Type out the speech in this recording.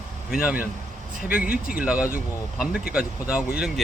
왜냐하면 새벽 일찍 일어나가지고 밤늦게까지 포장하고 이런 게.